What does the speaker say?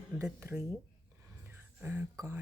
Д3,